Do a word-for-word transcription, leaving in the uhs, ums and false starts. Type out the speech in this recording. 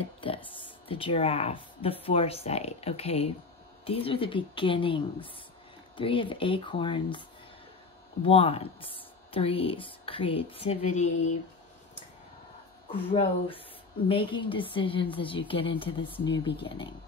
This, the giraffe, the foresight, okay? These are the beginnings. Three of Acorns, wands, threes, creativity, growth, making decisions as you get into this new beginning.